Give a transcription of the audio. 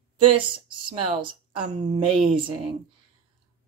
This smells amazing.